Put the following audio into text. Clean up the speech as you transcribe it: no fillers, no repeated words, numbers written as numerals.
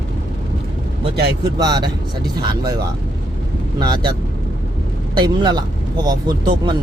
บ่ใจคิดว่านะ สันนิษฐานไว้ว่า น่าจะเต็มแล้วล่ะ เพราะว่าฝนตกมัน